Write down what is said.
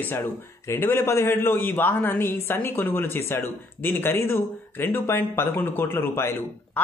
చేశాడు. 2017లో ఈ వాహనాన్ని సన్నీ కొనుగోలు చేశాడు. దీని ఖరీదు 2.11 కోట్ల రూపాయలు.